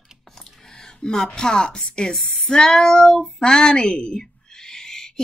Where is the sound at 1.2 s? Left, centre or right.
Centre.